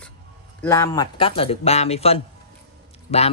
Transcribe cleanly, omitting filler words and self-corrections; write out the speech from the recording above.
Lam mặt cắt là được 30 phân. 30.